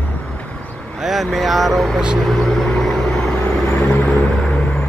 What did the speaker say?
Ayan, may araw pa siya.